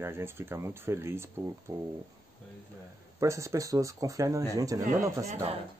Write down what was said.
A gente fica muito feliz por essas pessoas confiarem na gente, né? Não, Francivaldo?